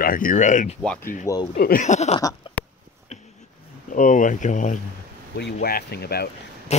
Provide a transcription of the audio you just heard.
Rocky Road. Wacky Woad. Oh my god. What are you laughing about?